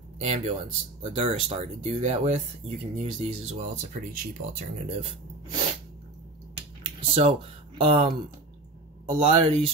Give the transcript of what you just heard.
Ambulance, the Durastar to do that with, you can use these as well. It's a pretty cheap alternative. So, a lot of these